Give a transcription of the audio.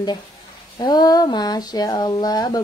Deh. Oh, Masya Allah.